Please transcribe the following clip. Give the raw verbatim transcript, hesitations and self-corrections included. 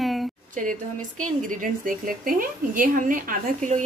चलिए तो हम इसके इंग्रेडिएंट्स देख लेते हैं। ये हमने आधा किलो।